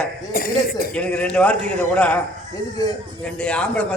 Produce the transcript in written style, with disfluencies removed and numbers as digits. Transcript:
ஏய், எனக்கு ரெண்டு வாரத்துக்கு இதை கூட. எதுக்கு? ரெண்டு ஆம்பளை.